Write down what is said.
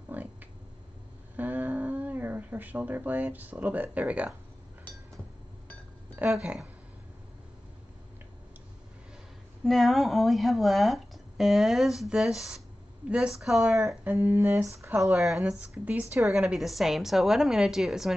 Like her shoulder blade, just a little bit. There we go. Okay. Now all we have left is this color and this color, and these two are going to be the same. So what I'm going to do is I'm going